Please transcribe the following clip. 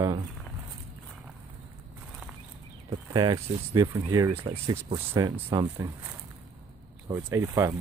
The tax is different here. It's like 6% something. So it's 85.